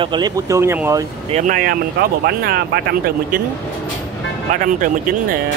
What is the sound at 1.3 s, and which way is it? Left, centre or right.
Speech, right.